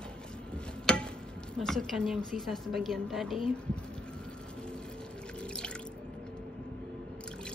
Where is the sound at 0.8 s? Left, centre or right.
Centre.